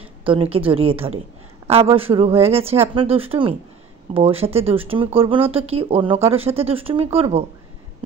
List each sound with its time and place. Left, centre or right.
0.2 s speech: centre